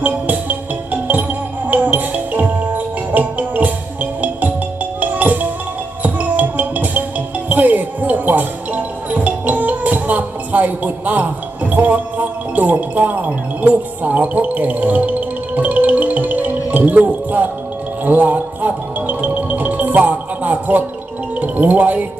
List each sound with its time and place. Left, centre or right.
0.0 s music: right